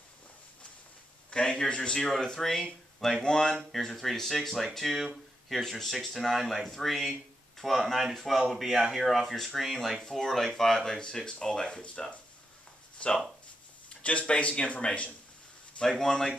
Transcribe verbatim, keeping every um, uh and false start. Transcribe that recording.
Okay, here's your zero to three, leg one, here's your three to six, leg two, here's your six to nine, leg three, twelve, nine to twelve would be out here off your screen, leg four, leg five, leg six, all that good stuff. So, just basic information. Leg one, leg